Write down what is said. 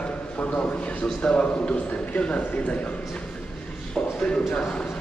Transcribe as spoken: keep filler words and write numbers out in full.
Ponownie została udostępniona zwiedzającym. Od tego czasu.